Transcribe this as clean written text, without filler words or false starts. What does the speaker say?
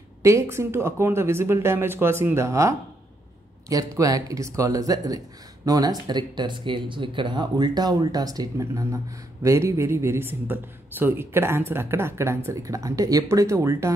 Takes into account the visible damage causing the earthquake, it is called as known as Richter scale. So ఇక్కడ ఉల్టా ఉల్టా statement నాన్న, very very very simple. So ఇక్కడ answer అక్కడ, అక్కడ answer ఇక్కడ. అంటే ఎప్పుడైతే ఉల్టా